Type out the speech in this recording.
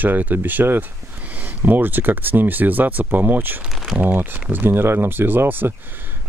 Обещают. Можете как-то с ними связаться, помочь. Вот. С генеральным связался.